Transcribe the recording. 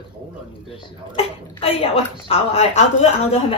哎呀，喂，咬啊，咬到都咬到，係咪？